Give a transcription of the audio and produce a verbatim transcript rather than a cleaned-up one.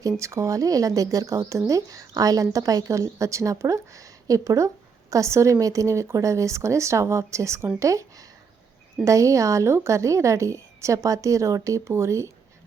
ఉడికించుకోవాలి. ఇలా దగ్గరకు అవుతుంది. ఆయిల్ అంతా పైకి వచ్చినప్పుడు ఇప్పుడు కస్తూరి మేతిని కూడా వేసుకొని స్టవ్ ఆఫ్ చేసుకుంటే దహీ ఆలు కర్రీ రెడీ. చపాతీ, రోటీ, పూరి.